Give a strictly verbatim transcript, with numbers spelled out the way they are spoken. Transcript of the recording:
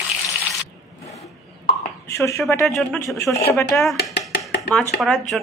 সর্ষে বাটার জন্য, সর্ষে বাটা মাছ করার জন্য।